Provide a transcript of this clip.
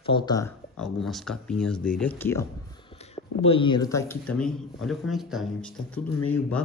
Falta algumas capinhas dele aqui, ó. O banheiro tá aqui também. Olha como é que tá, gente. Tá tudo meio